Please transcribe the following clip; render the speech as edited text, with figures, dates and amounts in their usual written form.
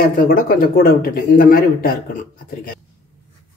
கூட கொஞ்சம் கூட விட்டுட்டேன். இந்த மாதிரி விட்டாக இருக்கணும் கத்திரிக்காய்.